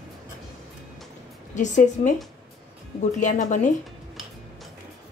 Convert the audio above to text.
जिससे इसमें गुठलियाँ ना बने।